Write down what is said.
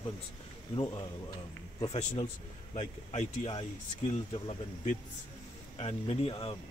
You know, professionals like ITI, skill development, BITS, and many.